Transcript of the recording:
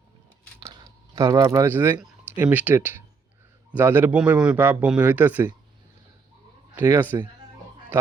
তারপর আপনার হচ্ছে যে এমিস্টেট, যাদের বমি বমি বা বমি হইতেছে, ঠিক আছে।